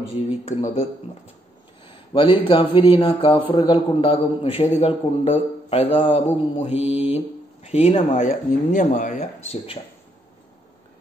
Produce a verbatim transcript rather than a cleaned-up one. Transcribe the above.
ജീവിക്കുന്നത് എന്നർത്ഥം. വലിൽ കാഫിരീന, കാഫിറുകൾക്കുണ്ടാകും, നിഷേധികൾക്കുണ്ട്, അദാബും മുഹീൻ, ഹീനമായ നിന്ദ്യമായ ശിക്ഷ.